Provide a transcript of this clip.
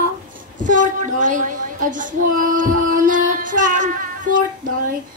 Fortnite. I just wanna try Fortnite.